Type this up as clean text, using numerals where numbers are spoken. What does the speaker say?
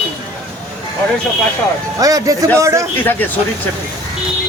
250, 500। ভাইয়া, দেখতে পাওয়াটা। সেফটি থাকে, শরীর সেফটি।